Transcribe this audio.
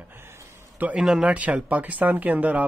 तो इन a nutshell, Pakistan के अंदर आप।